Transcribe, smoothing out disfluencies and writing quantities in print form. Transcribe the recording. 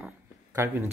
갈비는.